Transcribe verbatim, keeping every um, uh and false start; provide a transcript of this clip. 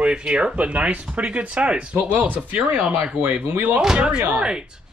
Here, but nice, pretty good size. But well, it's a Furrion microwave, and we love Oh, Furrion. That's right.